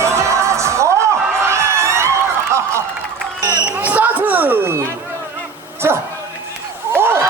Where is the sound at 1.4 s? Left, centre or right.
Right.